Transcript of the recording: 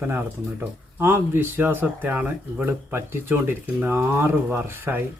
നടത്തുന്നത് കേട്ടോ. ആ വിശ്വാസത്തെയാണ് ഇവള് പറ്റിച്ചുകൊണ്ടിരിക്കുന്നത്. 6 വർഷമായി.